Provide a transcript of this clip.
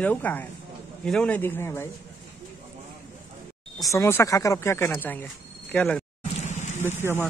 Hero कहाँ है? Hero नहीं दिख रहे हैं भाई। समोसा खाकर आप क्या कहना चाहेंगे, क्या लग? देखिए हमारा।